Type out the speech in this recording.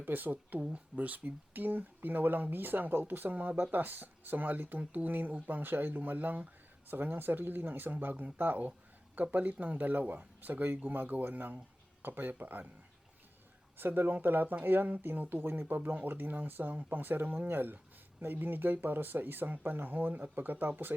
Efeso 2 verse 15, pinawalang bisa ang kautosang mga batas sa mga alituntunin upang siya ay lumalang sa kanyang sarili ng isang bagong tao, kapalit ng dalawa, sa gayo'y gumagawa ng kapayapaan. Sa dalawang talatang iyan, tinutukoy ni Pablo ang ordinansang pangseremonyal na ibinigay para sa isang panahon at pagkatapos ay